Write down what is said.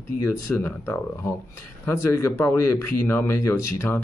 第二次拿到了哈，它只有一个爆裂 P，然后没有其他。